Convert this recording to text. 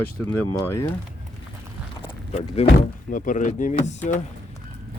Бачите, немає. Так, йдемо на переднє місце.